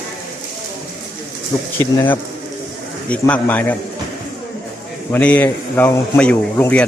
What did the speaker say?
ลูกชิ้นนะครับ อีกมากมายนะครับ วันนี้เรามาอยู่โรงเรียน